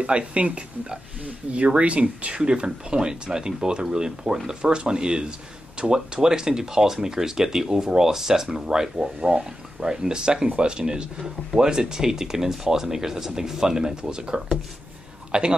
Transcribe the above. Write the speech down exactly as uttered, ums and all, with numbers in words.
I think you're raising two different points, and I think both are really important. The first one is, to what to what extent do policymakers get the overall assessment right or wrong, right? And the second question is, what does it take to convince policymakers that something fundamental is occurring? I think